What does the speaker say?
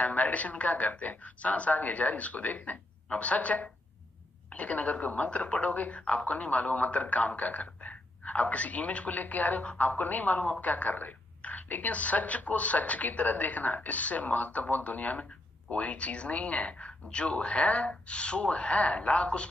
Meditation में क्या करते हैं, सांस आ रही है जा रही, इसको देखते हैं, अब सच है। लेकिन अगर कोई मंत्र पढ़ोगे आपको नहीं मालूम मंत्र काम क्या करता है। आप किसी इमेज को लेके आ रहे हो, आपको नहीं मालूम आप क्या कर रहे हो। लेकिन सच को सच की तरह देखना, इससे महत्वपूर्ण दुनिया में कोई चीज नहीं है। जो है सो है, लाख उस।